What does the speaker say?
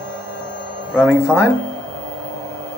Running fine.